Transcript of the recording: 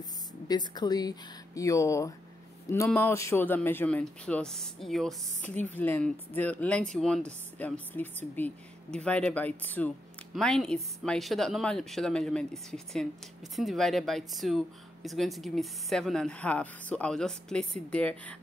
It's basically your normal shoulder measurement plus your sleeve length, the length you want the sleeve to be, divided by 2. Mine is, my shoulder, normal shoulder measurement is 15. 15 divided by 2 is going to give me 7.5. So I'll just place it there.